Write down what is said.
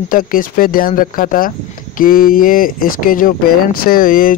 तक इस पे ध्यान रखा था कि ये इसके जो पेरेंट्स है ये।